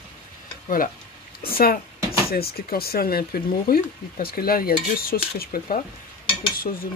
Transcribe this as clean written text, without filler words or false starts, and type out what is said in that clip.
Voilà. Ça, c'est ce qui concerne un peu de morue, parce que là, il y a deux sauces que je prépare. Un peu de sauce de